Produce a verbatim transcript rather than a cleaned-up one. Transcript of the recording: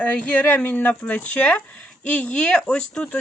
Є ремінь на плече і є ось тут.